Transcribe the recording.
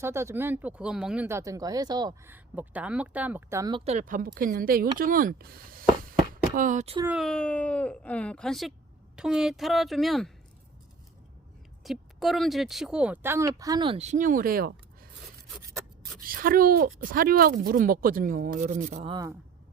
사다 주면 또 그건 먹는다든가 해서 먹다 안 먹다 먹다 안 먹다를 반복했는데, 요즘은 추를 간식통에 달아주면 뒷걸음질 치고 땅을 파는 신용을 해요. 사료하고 물은 먹거든요, 여름이가.